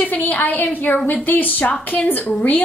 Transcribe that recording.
Tiffany. I am here with the Shopkins Real.